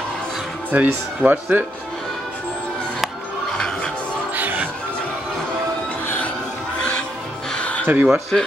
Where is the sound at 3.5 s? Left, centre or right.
Centre.